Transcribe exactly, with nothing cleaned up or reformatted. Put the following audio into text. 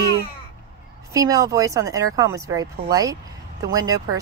The female voice on the intercom was very polite. The window person